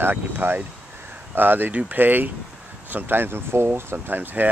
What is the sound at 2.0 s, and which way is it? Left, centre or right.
Speech, right.